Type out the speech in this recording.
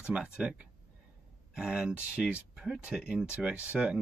Automatic, and she's put it into a certain